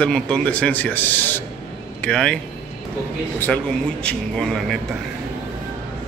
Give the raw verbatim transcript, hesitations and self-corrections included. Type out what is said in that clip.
El montón de esencias que hay. Pues algo muy chingón, la neta.